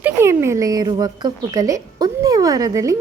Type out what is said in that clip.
ಕುತ್ತಿಗೆಯ ಮೇಲೆ ಇರುವ ಕಪ್ಪು ಕಲೆ ಒಂದೇ ವಾರದಲ್ಲಿ.